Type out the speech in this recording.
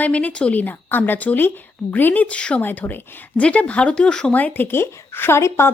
মেনে চলি না, আমরা চলি গ্রিনিচ সময় ধরে, যেটা ভারতীয় সময় থেকে 5.5।